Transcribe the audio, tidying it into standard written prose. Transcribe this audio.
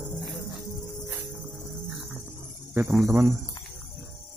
Oke teman-teman.